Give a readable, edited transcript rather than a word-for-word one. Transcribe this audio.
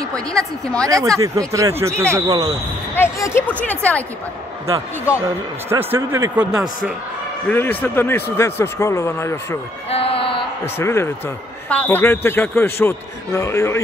Pojedinac, niti moja deca. Nemojte ih opterećujete za golove. Ekipu čine cela ekipa. Da. I gol. Šta ste videli kod nas? Videli ste da nisu deca školovana još uvek? Jeste videli to? Pa, Pogledajte kako je šut.